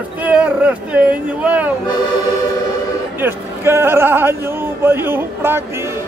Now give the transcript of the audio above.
Terras tenho eu. Este caralho veio para aqui.